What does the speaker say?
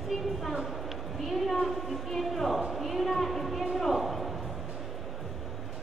審判、三浦幸恵プロ、三浦幸恵プロ。